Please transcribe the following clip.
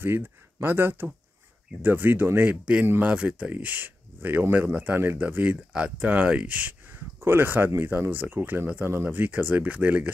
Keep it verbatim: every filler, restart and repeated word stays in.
מה דעתו? דוד עונה, בן מוות האיש. ויאמר נתן אל דוד, אתה האיש. כל אחד מאיתנו זקוק לנתן הנביא כזה בכדי לגשש.